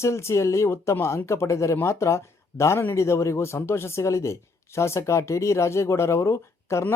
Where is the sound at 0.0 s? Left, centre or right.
Left.